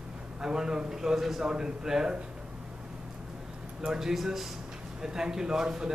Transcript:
I want to close this out in prayer. Lord Jesus, I thank you, Lord, for the